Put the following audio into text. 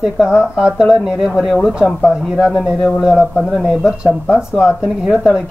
ಕಹ ಆತಳ ನೆರೆಹೊರೆಯವಳು ಚಂಪಾ. ಹೀರಾನ ನೆರೆಹೊರೆಯವಳಪ್ಪ ಅಂದ್ರೆ ನೇಬರ್ ಚಂಪಾ. ಸೊ ಆತನಿಗೆ ಹೇಳ್ತಾಳೆ.